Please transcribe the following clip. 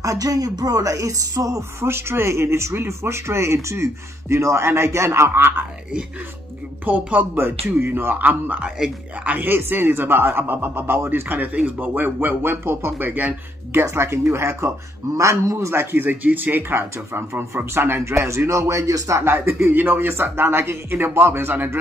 I genuinely, bro, like, it's so frustrating. It's really frustrating too, you know. And again, I Paul Pogba too, you know. I hate saying this about all these kind of things, but when Paul Pogba again gets like a new haircut, man moves like he's a GTA character from San Andreas. You know when you start like, you know when you sat down like in a bar in San Andreas.